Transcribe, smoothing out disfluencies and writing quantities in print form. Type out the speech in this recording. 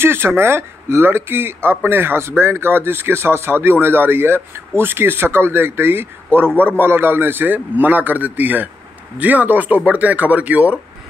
उसी समय लड़की अपने हस्बैंड का, जिसके साथ शादी होने जा रही है, उसकी शक्ल देखते ही और वरमाला डालने से मना कर देती है। जी हाँ दोस्तों, बढ़ते हैं खबर की ओर।